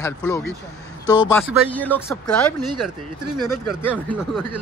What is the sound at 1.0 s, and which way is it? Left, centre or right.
Speech, centre.